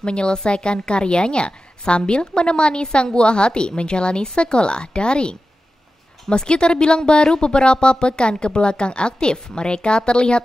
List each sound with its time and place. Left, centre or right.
0.0 s a woman's voice: left